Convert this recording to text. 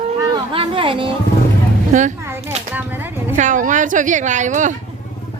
ทางออกบ้านด้วยนี่ ฮะ มาแดกลำเลยได้เดี๋ยวนี้ ข่าวออกมาช่วยเวียกลายบ่